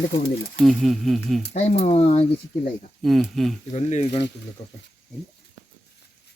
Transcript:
ಹೋಗಲಿಲ್ಲ. ಹ್ಞೂ ಹ್ಞೂ ಹ್ಞೂ ಹ್ಞೂ ಟೈಮ್ ಆಗಿ ಸಿಕ್ಕಿಲ್ಲ ಈಗ. ಹ್ಞೂ ಹ್ಞೂ ಈಗ ಅಲ್ಲಿ ಗಣಕಪ್ಪ.